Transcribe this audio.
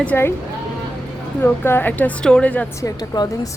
যাই, রোকা একটা স্টোরে যাচ্ছি, একটা ক্লদিং।